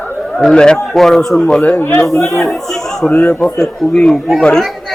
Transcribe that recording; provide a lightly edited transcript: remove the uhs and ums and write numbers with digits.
এগুলো এক কোয়া রসুন বলে, এগুলো কিন্তু শরীরের পক্ষে খুবই উপকারী।